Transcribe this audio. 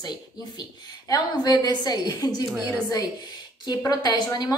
Sei, enfim, é um V desse aí, de vírus aí, que protege o animal.